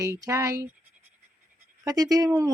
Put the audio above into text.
Chay. Patidihin mo.